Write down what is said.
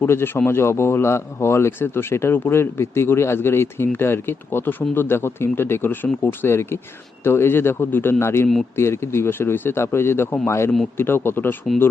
যে সমাজে অবহেলা হওয়া লেগছে, তো সেটার উপরে ভিত্তি করে আজকের এই থিমটা আর কি। তো কত সুন্দর দেখো থিমটা ডেকোরেশন করছে আর কি। তো এই যে দেখো দুইটা নারীর মূর্তি আর কি দুই পাশে রয়েছে। তারপরে এই যে দেখো মায়ের মূর্তিটাও কতটা সুন্দর।